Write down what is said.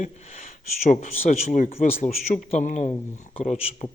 Щуп. Все, чоловік вислав щуп там, ну, коротше, по.